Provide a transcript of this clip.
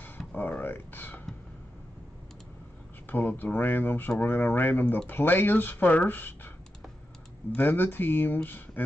All right. Let's pull up the random. So we're going to random the players first, then the teams, and